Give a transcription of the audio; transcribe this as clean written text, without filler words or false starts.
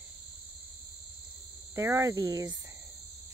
There are these